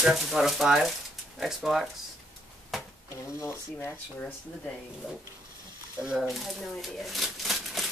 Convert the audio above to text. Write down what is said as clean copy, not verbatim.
Grand Theft Auto 5, Xbox. And we won't see Max for the rest of the day. Nope. And then I had no idea.